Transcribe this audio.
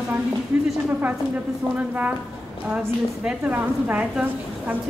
Wie die physische Verfassung der Personen war, wie das Wetter war und so weiter, haben